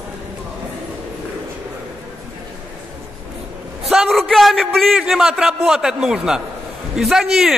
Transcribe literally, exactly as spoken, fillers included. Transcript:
Сам руками в ближнем отработать нужно. И за ним.